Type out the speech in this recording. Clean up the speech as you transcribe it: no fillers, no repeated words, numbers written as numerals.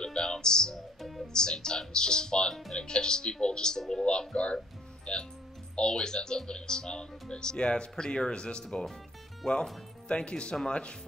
Of bounce at the same time. It's just fun, and it catches people just a little off guard and always ends up putting a smile on their face. Yeah, it's pretty irresistible. Well, thank you so much.